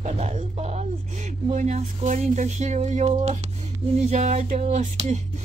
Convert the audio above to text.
خۄدایَس پاس۔ بٔنۍ آسہٕ کورِ ہِنٛدیو شُریو یور، یہِ نہٕ جاے تہِ ٲس کینٛہہ۔